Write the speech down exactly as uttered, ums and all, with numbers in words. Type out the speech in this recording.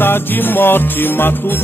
De morte matutina.